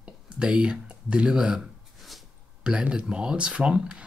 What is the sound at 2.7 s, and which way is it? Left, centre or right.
Speech, centre.